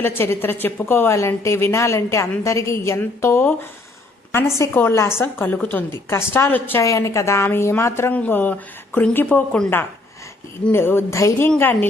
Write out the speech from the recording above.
చరిత్ర చెప్పుకోవాలంటే, వినాలంటే అందరికీ ఎంతో మానసికోల్లాసం కలుగుతుంది. కష్టాలు వచ్చాయని కదా ఆమె ఏమాత్రం కృంగిపోకుండా ధైర్యంగా.